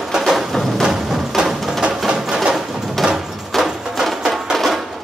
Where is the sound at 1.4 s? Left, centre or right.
Centre.